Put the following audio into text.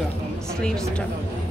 স্লিভসটা।